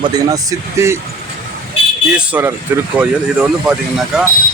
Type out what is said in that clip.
பார்த்தீங்கன்னா சித்தி ஈஸ்வரர் திருக்கோயில். இது வந்து பார்த்தீங்கன்னாக்கா